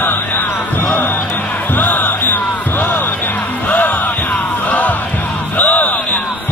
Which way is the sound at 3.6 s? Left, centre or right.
Left.